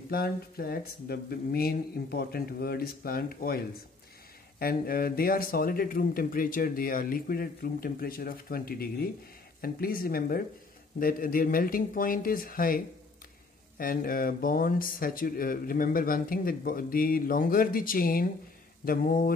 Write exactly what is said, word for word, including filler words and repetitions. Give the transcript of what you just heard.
Plant fats, the main important word is plant oils, and uh, they are solid at room temperature, they are liquid at room temperature of twenty degree. And please remember that their melting point is high, and uh, bonds saturate. Uh, remember one thing, that the longer the chain, the more